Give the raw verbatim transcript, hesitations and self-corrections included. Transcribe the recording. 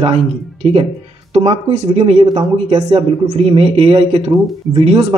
आएंगी, ठीक है। तो मैं आपको इस वीडियो में ये बताऊंगा कि कैसे आप बिल्कुल फ्री में ए आई के थ्रू वीडियोस।